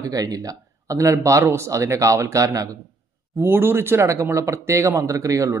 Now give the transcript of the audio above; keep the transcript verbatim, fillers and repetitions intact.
കഴിഞ്ഞില്ല. അതിനാൽ ബറോസ് അതിന്റെ കാവൽക്കാരനാകുന്നു. വൂഡു റിച്വൽ അടക്കമുള്ള പ്രത്യേക മന്ത്രക്രിയകളിലൂടെ.